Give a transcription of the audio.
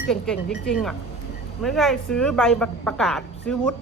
เก่งๆจริงๆอ่ะ ไม่ใช่ซื้อใบประกาศซื้อวุฒิ